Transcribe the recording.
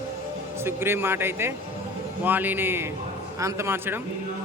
సుగ్రీవ్ మాట అయితే వాలిని అంతమార్చడం.